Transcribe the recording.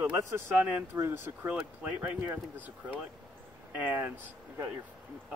So it lets the sun in through this acrylic plate right here. I think this is acrylic. And you've got your